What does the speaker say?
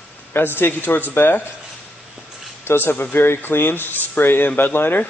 As I take you towards the back, it does have a very clean spray and bed liner.